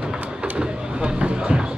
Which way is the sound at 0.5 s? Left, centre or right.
Right.